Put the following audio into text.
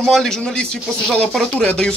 Нормальних журналістів посажали апаратуру, я даю.